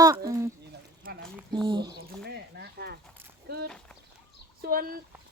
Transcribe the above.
นี่ คือสวน